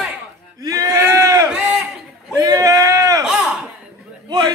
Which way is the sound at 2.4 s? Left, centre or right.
Right.